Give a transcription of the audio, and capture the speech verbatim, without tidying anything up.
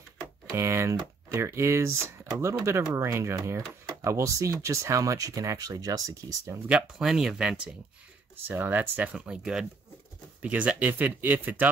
And there is a little bit of a range on here. Uh, we'll see just how much you can actually adjust the keystone. We got plenty of venting, so that's definitely good. Because if it if it does